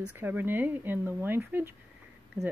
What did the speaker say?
Cabernet in the wine fridge, because